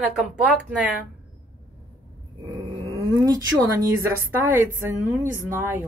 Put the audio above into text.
Она компактная. Ничего она не израстается, ну не знаю.